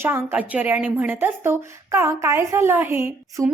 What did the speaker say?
शशांक आश्चर्याने म्हणत असतो, का, काय झालं आहे?